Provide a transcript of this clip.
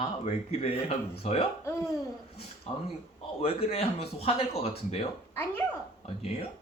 아, 왜 그래? 하고 웃어요? 응. 아니, 왜 그래? 하면서 화낼 것 같은데요? 아니요. 아니에요?